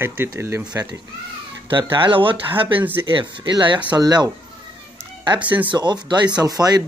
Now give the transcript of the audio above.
حتة ال lymphatic. طيب تعالى، what happens if، إيه اللي هيحصل لو absence of disulfide؟